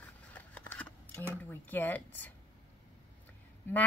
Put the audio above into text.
And we get